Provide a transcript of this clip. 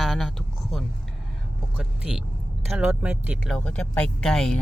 นะทุกคน ปกติถ้ารถไม่ติดเราก็จะไปไกล